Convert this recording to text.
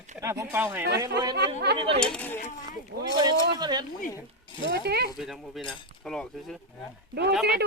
ผมเป่าให้ เห็นเห็นเห็นเห็น ดูสิ บ่เป็นหยังบ่เป็นหยังทะเลาะซื่อ ดูสิ